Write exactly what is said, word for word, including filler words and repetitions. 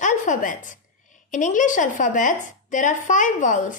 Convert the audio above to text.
Alphabet. In English alphabet, there are five vowels.